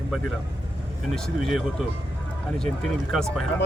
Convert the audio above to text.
पाठिंबा दिला तर निश्चित विजय होतो आणि जनतेने विकास पाहिला.